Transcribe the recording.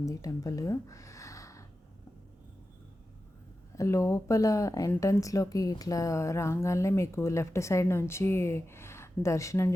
Temple. లోపల ఎంట్రన్స్లోకి ఇట్లా రాగానే మీకు లెఫ్ట్ సైడ్ నుంచి దర్శనం.